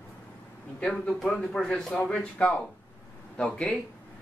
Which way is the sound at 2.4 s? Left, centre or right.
Centre.